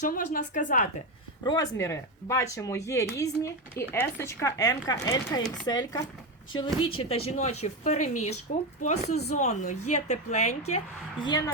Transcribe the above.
Що можна сказати? Розміри бачимо, є різні: і S, M, L, XL. Чоловічі та жіночі в переміжку. По сезону є тепленьке, є на